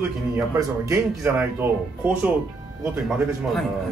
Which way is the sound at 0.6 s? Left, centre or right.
Centre.